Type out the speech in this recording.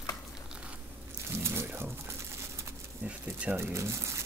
I mean, you would hope if they tell you.